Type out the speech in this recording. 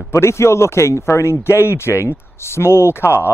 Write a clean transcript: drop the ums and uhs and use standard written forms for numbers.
But if you're looking for an engaging small car,